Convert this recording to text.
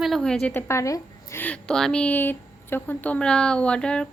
হয়ে যেতে পারে। তো আমি যখন তোমরা অর্ডার